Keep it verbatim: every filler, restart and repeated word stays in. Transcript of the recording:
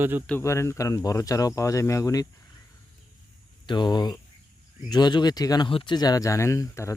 যোগাযোগ করতে পারেন, কারণ বড় চারাও পাওয়া যায় মেহগনির। তো যোগাযোগের ঠিকানা হচ্ছে, যারা জানেন তারা।